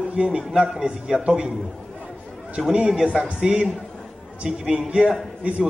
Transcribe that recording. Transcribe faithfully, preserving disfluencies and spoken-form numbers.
Ye niknak nisikia tobin. Chiguni ni saksil, chikibingia nisi.